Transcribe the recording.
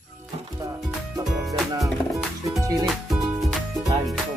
Sa pag-order ng sweet chili. Ay, so.